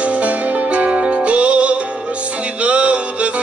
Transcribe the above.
Com a solidão da